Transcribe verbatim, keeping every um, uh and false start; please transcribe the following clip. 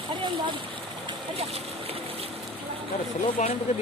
अरे स्लो पानी।